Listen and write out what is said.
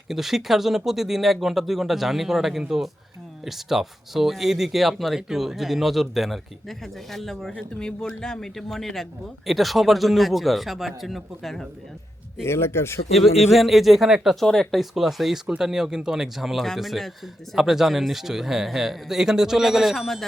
কিন্তু শিক্ষার জন্য প্রতিদিন 1 ঘন্টা 2 ঘন্টা জার্নি করাটা কিন্তু it's tough. So এইদিকে আপনার একটু যদি নজর দেন আর কি। দেখা যাক, আল্লাহ ভরসা। তুমি বললে আমি এটা মনে রাখবো। এটা সবার জন্য উপকার। সবার জন্য উপকার হবে। এলাকার সকল ইভেন এই যে এখানে একটা চরে একটা স্কুল আছে, এই স্কুলটা নিয়েও কিন্তু অনেক ঝামেলা হইতেছে, ঝামেলা চলতেছে। আপনি জানেন নিশ্চয়ই। হ্যাঁ, তো এখান থেকে চলে গেলে সমাধান।